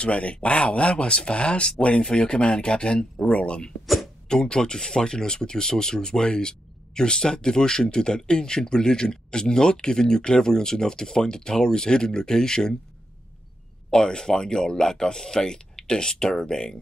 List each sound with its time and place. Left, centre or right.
0.0 s speech: left
3.8 s a sound: centre
4.3 s speech: centre
13.8 s speech: centre